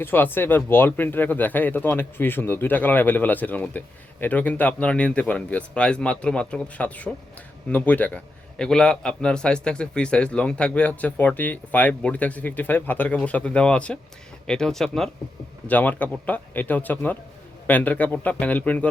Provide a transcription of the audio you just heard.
কিছু আছে। এবার বল প্রিন্টের একটা দেখাই, এটা তো অনেক খুবই সুন্দর, দুইটা কালার অ্যাভেলেবেল আছে এটার মধ্যে। এটাও কিন্তু আপনারা নিয়ে নিতে পারেন ভিউয়ার্স। প্রাইস মাত্র মাত্র কত? 790 টাকা। এগুলা আপনার সাইজ থাকছে free size, long থাকবে হচ্ছে 45, বডি থাকছে 55, হাতার কাপড় সাথে দেওয়া আছে। এটা হচ্ছে আপনার জামার কাপড়টা, এটা হচ্ছে আপনার প্যান্টের কাপড়টা, প্যানেল প্রিন্ট করা।